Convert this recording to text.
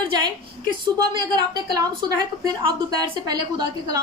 जाएं कि सुबह में अगर आपने कलाम सुना है तो फिर आप दोपहर से पहले खुदा के कलाम।